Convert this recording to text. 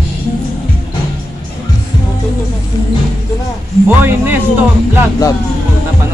Boy Nestor Vlog. Vlog.